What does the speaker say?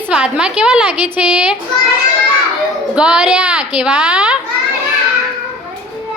સ્વાદમાં કેવા લાગે છે? ગળ્યા. કેવા?